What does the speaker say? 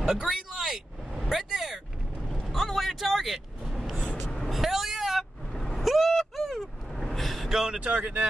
A green light right there on the way to Target. Hell yeah! Woo-hoo! Going to Target now.